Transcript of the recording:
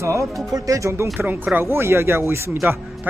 투폴대 전동 트렁크라고 이야기하고 있습니다.